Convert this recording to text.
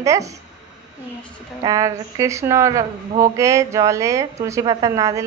আর কৃষ্ণর ভোগে জলে তুলসী পাতা না দিলে।